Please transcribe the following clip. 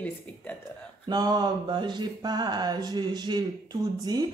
Les spectateurs. Non, bah, j'ai pas, j'ai tout dit.